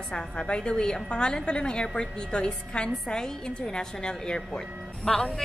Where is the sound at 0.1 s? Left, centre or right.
Centre.